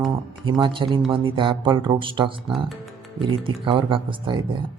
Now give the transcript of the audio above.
ಹಿಮಾಚಲಿಂದ ಬಂದಿದ್ದ apple root ಸ್ಟಾಕ್ಸ್ನ ಈ ರೀತಿ ಕವರ್ಗೆ ಹಾಕಿಸ್ತಾ ಇದ್ದೆ.